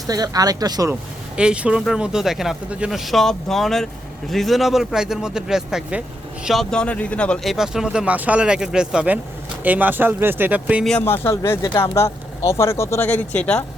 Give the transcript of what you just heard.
টাকার আরেকটা শোরুম। এই শোরুমটার মধ্যেও দেখেন আপনাদের জন্য সব ধরনের রিজনেবল প্রাইসের মধ্যে ড্রেস থাকবে, সব ধরনের রিজনেবল। এই পাঁচটার মধ্যে মাশালের একটা ড্রেস পাবেন। এই মাশাল ড্রেসটা, এটা প্রিমিয়াম মাশাল ড্রেস, যেটা আমরা অফারে কত টাকায় দিচ্ছি এটা?